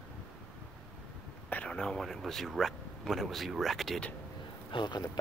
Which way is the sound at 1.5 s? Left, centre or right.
Centre.